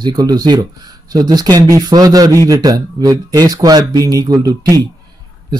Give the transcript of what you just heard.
Is equal to 0. So this can be further rewritten with a squared being equal to t. This